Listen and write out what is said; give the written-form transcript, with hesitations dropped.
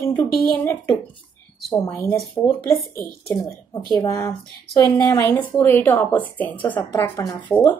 Into D என்ன? 2. So -4 plus 8ன்னு வரும், ஓகேவா? ஸோ என்ன? -4 8 opposite sign. So subtract பண்ணால் 4.